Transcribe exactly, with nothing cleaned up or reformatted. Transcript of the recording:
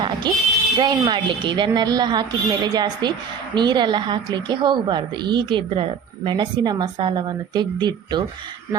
ಹಾಕಿ grind ಮಾಡಲಿಕ್ಕೆ. ಇದನ್ನೆಲ್ಲ ಹಾಕಿದ ಮೇಲೆ ಜಾಸ್ತಿ ನೀರೆಲ್ಲ ಹಾಕಲಿಕ್ಕೆ ಹೋಗಬಾರ್ದು. ಈಗ ಇದರ ಮೆಣಸಿನ ಮಸಾಲವನ್ನು ತೆಗೆದಿಟ್ಟು.